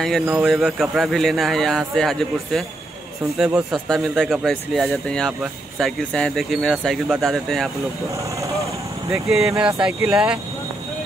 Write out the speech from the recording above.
आएंगे 9 बजे पर, कपड़ा भी लेना है यहाँ से हाजीपुर से। सुनते हैं बहुत सस्ता मिलता है कपड़ा, इसलिए आ जाते हैं यहाँ पर। साइकिल से आए, देखिए मेरा साइकिल बता देते हैं आप लोग को। देखिए ये मेरा साइकिल है।